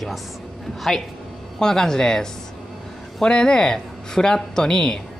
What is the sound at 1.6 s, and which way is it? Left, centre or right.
A woman's voice, centre.